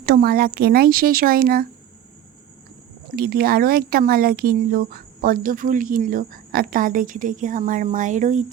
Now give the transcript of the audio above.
তো মালা কেনাই শেষ হয় না। দিদি আরও একটা মালা কিনলো, পদ্ম ফুল কিনলো, আর তা দেখে দেখে আমার মায়েরও।